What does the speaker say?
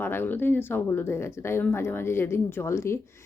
পাতাগুলোতেই সব হলুদ হয়ে গেছে। তাই আমি মাঝে মাঝে যেদিন জল দিই।